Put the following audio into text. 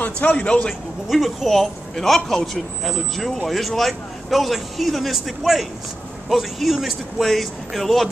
To tell you, those are what we would call in our culture as a Jew or Israelite, those are heathenistic ways. Those are heathenistic ways, and the Lord